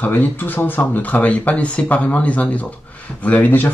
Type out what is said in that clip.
Travaillez tous ensemble, ne travaillez pas séparément les uns des autres. Vous avez déjà